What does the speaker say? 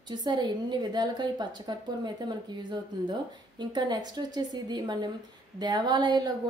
చూసారా ఎన్ని విధాలుగా ఈ పచ్చకర్పూరం అయితే మనకి యూజ్ అవుతుందో. ఇంకా నెక్స్ట్ వచ్చేసి ఇది మనం దేవాలయాల్లో.